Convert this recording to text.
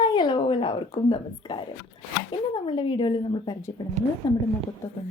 Hello, എല്ലാവർക്കും നമസ്കാരം. ഇന്ന് നമ്മളുടെ വീഡിയോയിൽ നമ്മൾ പരിചയപ്പെടുന്നത് നമ്മുടെ മുഖത്തൊക്കെ.